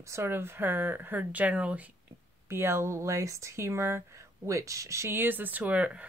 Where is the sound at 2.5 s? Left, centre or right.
Right.